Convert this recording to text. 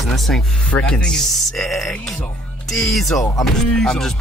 This thing freaking sick. Diesel. Diesel. I'm just